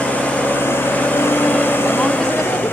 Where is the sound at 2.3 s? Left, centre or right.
Left.